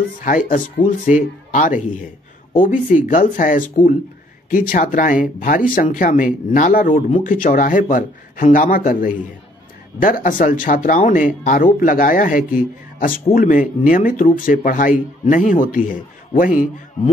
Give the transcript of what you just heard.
High school से आ रही है। OBC girls high school की छात्राएं भारी संख्या में नाला रोड मुख्य चौराहे पर हंगामा कर रही है। दरअसल छात्राओं ने आरोप लगाया है कि स्कूल में नियमित रूप से पढ़ाई नहीं होती है। वहीं।